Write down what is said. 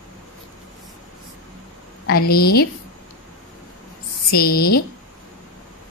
Alif, Se.